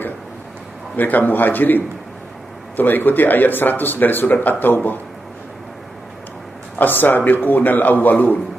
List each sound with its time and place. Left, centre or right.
0.9 s speech: left
6.8 s speech: left